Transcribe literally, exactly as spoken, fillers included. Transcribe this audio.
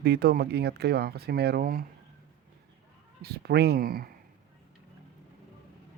Dito, mag-ingat kayo ha, kasi merong spring.